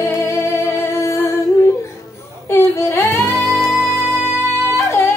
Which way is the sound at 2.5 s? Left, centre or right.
Left.